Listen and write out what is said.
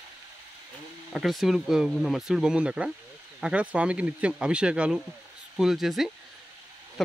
అక్కడ శివుడు ఉందన్నమాట, శివుడు బొమ్మ ఉంది అక్కడ. అక్కడ స్వామికి నిత్యం అభిషేకాలు పూజలు చేసి.